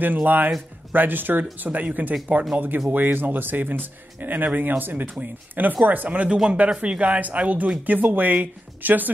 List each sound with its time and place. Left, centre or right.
0.0 s speech: right
6.3 s speech: centre; by 9.1 s right